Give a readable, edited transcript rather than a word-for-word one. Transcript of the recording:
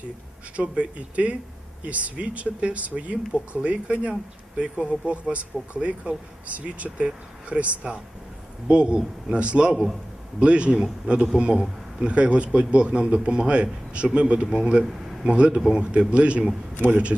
Щоб іти і свідчити своїм покликанням, до якого Бог вас покликав, свідчити Христа. Богу на славу, ближньому на допомогу. Нехай Господь Бог нам допомагає, щоб ми могли допомогти ближньому, молячись.